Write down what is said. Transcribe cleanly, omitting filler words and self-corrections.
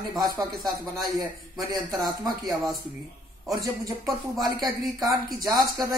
ने भाजपा के साथ बनाई है। मैंने अंतरात्मा की आवाज सुनी है। और जब मुजफ्फरपुर बालिका गृह कांड की जांच कर रही।